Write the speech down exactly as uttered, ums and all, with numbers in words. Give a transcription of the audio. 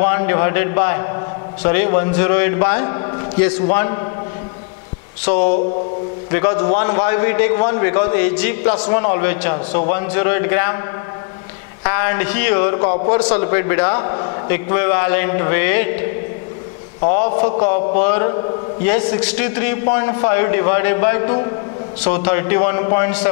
One divided by, sorry, one zero eight by, yes, one. So because one, why we take one? Because Ag plus one always charge. So one zero eight gram. And here copper sulfate beta, equivalent weight of copper, yes, sixty-three point five divided by two, so thirty-one point seven.